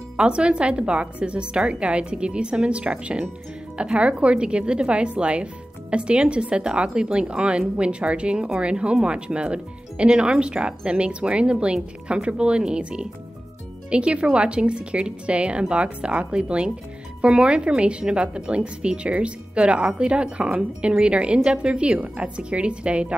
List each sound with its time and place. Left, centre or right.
0.2 s speech: right